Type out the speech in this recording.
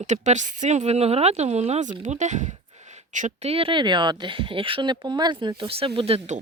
Тепер з цим виноградом у нас буде 4 ряди. Якщо не померзне, то все буде добре.